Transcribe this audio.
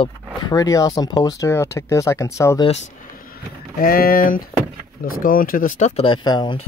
A pretty awesome poster. I'll take this. I can sell this. And let's go into the stuff that I found.